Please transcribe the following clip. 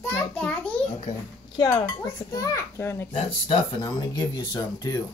That, Daddy? Okay. Kiara. What's that? Kiara next. That's stuffing. I'm going to give you some too.